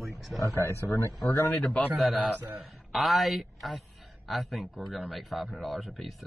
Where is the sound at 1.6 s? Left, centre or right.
Left.